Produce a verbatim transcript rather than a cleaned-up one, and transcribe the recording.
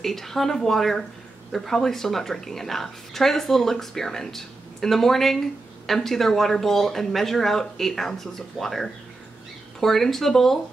A ton of water, they're probably still not drinking enough. Try this little experiment. In the morning, empty their water bowl and measure out eight ounces of water. Pour it into the bowl.